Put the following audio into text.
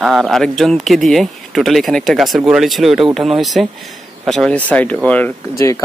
আর আরেকজনকে দিয়ে টোটালি এখানে একটা গাছের গোড়ালি ছিল, ওটা উঠানো হয়েছে। পাশাপাশি সাইড ওর যে।